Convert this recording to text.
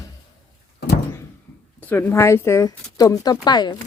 ส่วนไผ่เซอต้มต่อไป.